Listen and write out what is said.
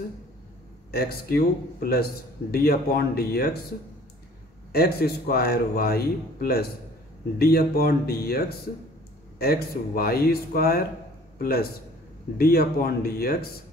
X cube plus d upon d x x square y plus d upon d x x y square plus d upon d x।